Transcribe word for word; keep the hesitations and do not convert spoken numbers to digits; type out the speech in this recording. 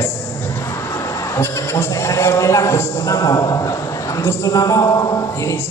Kung unsay ayaw nila, gusto namo. Ang gusto namo, dili.